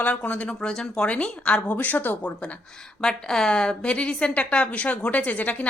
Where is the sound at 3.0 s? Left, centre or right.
Centre.